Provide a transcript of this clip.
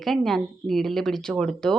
ഞാൻ നീഡിൽ പിടിച്ചു കൊടുത്തു.